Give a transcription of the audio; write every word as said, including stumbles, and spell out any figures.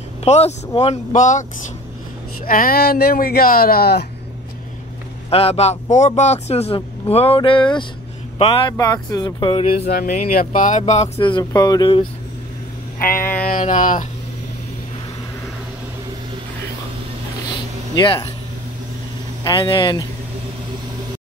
Plus one box. And then we got uh, uh, about four boxes of produce. Five boxes of produce, I mean. Yeah, five boxes of produce. And, uh, yeah. And then